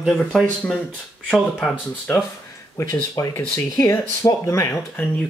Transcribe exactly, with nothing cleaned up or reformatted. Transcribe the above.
The replacement shoulder pads and stuff, which is what you can see here, swap them out and you